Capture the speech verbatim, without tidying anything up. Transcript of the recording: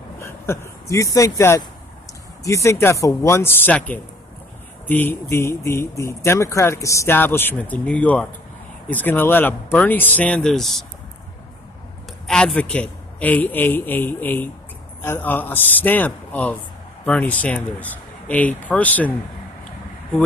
Do you think that, do you think that for one second the, the, the, the Democratic establishment in New York is gonna let a Bernie Sanders advocate, a, a, a, a, a, a stamp of Bernie Sanders, a person who